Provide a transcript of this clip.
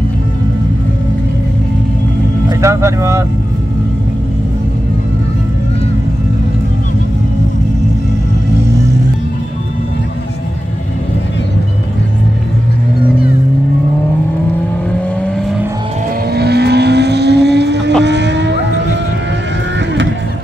はい、段差あります。